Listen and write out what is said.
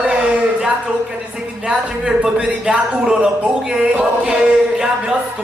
다 똑같은 새끼 나중 래퍼들이 날 우러러보게 가면.